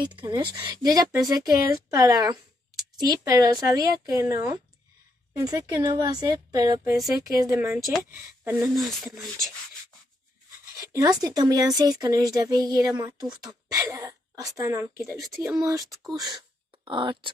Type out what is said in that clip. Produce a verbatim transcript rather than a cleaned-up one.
Szétkenős. Yo ya pensé que es para... Sí, pero sabía que no. Pensé que no va a ser, pero pensé que es de manche. Pero no, no es de manche. Én azt hittem, hogy ilyen szétkenős, de végére már túrtam bele. Aztán nem kiderült, hogy a marckos arc.